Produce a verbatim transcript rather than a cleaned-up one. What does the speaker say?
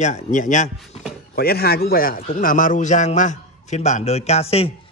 Nhẹ, nhẹ nhàng. Còn ét hai cũng vậy ạ, cũng là Maruyama mà phiên bản đời ca xê.